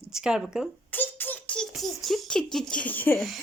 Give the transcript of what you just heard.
Çıkar bakalım. Kik kik kik kik. Kik kik kik kik.